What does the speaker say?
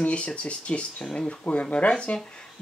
Месяц, естественно, ни в коем разе.